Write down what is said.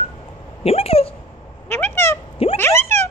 Give me a kiss. Give me a kiss.